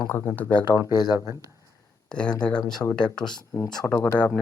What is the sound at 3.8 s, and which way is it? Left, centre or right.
Speech, left.